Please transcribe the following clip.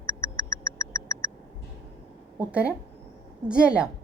ഉത്തരം ജലം.